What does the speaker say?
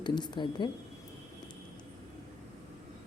ತಿನ್ನಿಸ್ತಾ ಇದ್ದೆ.